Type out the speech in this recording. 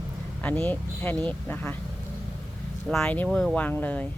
อันนี้แค่นี้นะคะ ลายนี่เวอร์วังเลย